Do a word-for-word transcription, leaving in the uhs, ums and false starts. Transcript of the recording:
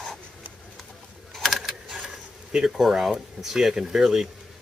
Heater core out. You can see I can barely